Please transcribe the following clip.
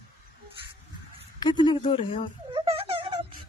कितनी दूर है और?